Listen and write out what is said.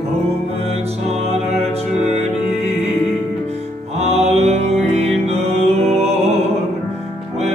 Moments on our journey, following the Lord.